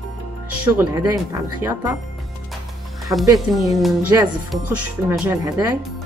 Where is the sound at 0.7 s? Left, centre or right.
Centre.